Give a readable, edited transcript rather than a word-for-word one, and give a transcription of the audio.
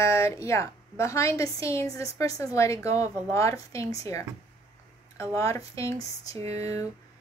Yeah, behind the scenes, this person's letting go of a lot of things here. A lot of things to